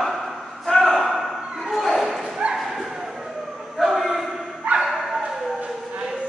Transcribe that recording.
Shadow! Good boy! Go in. Nice.